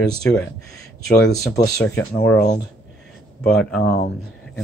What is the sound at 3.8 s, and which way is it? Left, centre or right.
Speech, left.